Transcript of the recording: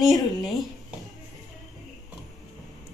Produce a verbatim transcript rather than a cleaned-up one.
ನೀರುಳ್ಳಿ.